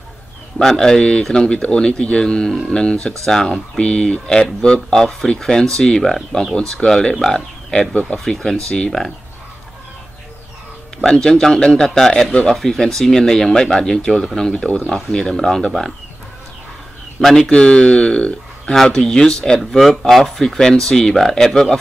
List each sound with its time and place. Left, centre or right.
0.6 s speech: centre
7.9 s speech: left
11.0 s speech: centre
17.2 s speech: centre